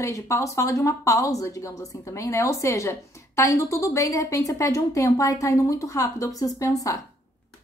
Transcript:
Três de paus fala de uma pausa, digamos assim também, né? Ou seja, tá indo tudo bem, de repente você pede um tempo. Ai, tá indo muito rápido, eu preciso pensar.